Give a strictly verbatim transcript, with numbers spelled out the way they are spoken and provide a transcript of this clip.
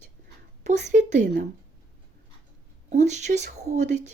Посвіти нам. Он щось ходить.